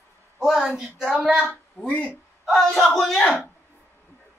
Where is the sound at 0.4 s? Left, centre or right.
Centre.